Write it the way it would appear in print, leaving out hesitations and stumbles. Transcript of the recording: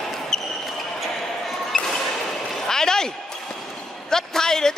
Ai đây? Rất hay đến.